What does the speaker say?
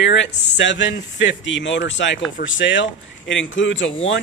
Spirit 750 motorcycle for sale. It includes a 1